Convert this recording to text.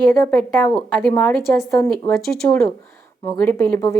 ఏదో పెట్టావు, అది మాడి చేస్తోంది, వచ్చి చూడు. మొగుడి పిలుపు.